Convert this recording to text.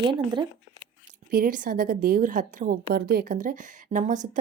ಏನಂದರೆ ಪೀರಿಯಡ್ಸ್ ಆದಾಗ ದೇವ್ರ ಹತ್ತಿರ ಹೋಗಬಾರ್ದು, ಯಾಕಂದರೆ ನಮ್ಮ ಸುತ್ತ.